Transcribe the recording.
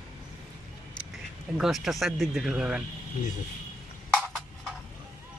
গছটা চারদিক দিয়ে ঢুকাবেন। জি স্যার।